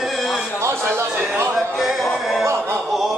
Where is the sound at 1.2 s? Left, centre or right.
Right.